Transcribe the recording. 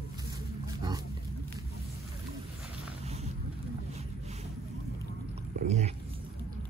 Bự nha.